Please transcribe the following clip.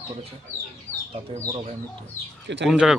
করেছে, তাতে বড় ভাই মৃত্যু হয়েছে। কোন জায়গায়?